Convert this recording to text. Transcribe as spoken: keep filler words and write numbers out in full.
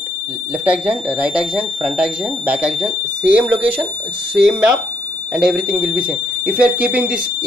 Left accident, right accident, front accident, back accident, same location, same map, and everything will be same. If you are keeping this.